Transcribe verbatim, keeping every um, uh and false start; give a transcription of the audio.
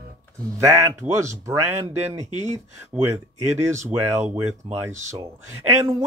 That was Brandon Heath with It Is Well With My Soul. And